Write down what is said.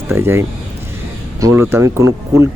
যাই। মূলত আমি কোন।